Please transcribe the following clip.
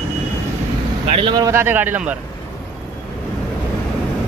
गाड़ी नंबर बता दे, गाड़ी नंबर।